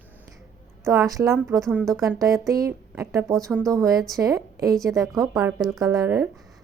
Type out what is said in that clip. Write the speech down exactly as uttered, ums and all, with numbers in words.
তো আসলাম প্রথম দোকানটাতেই একটা পছন্দ হয়েছে, এই যে দেখো পার্পেল কালারের।